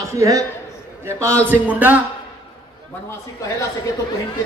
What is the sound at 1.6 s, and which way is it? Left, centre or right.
Speech, centre.